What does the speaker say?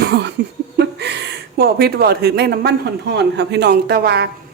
ๆ เว้าผิดเว้าถูก ในน้ำมันฮ้อนๆ ค่ะพี่น้อง แต่ว่า